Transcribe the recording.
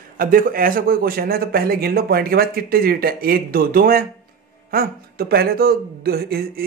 अब देखो ऐसा कोई क्वेश्चन है तो पहले गिन लो पॉइंट के बाद कितने डिजिट है, 1 2 2 है। हाँ, तो पहले तो।